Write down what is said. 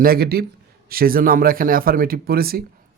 Negative, সেই জন্য আমরা এখানে অ্যাফার্মেটিভ করেছি।